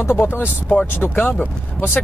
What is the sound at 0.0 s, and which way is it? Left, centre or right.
Speech, left.